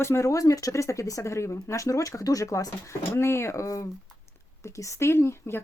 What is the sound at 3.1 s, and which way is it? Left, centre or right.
Speech, left.